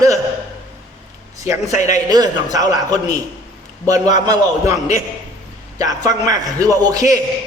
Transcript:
เด้อ เสียงใส่ได้เด้อน้องสาวหลาคนนี้ เบิ่นว่ามาเว้าย่องเด้ จากฟังมากก็ถือว่าโอเค